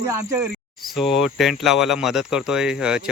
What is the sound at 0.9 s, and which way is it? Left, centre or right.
Speech, centre.